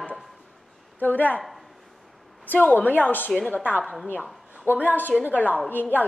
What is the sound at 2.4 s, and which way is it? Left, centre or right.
Speech, left.